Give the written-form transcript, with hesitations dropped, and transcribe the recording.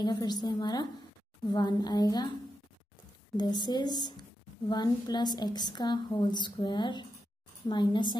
फिर से हमारा 1 आएगा। This is 1 plus x का whole square minus.